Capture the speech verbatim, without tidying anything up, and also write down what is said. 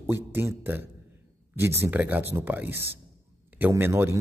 oitenta de desempregados no país. É o menor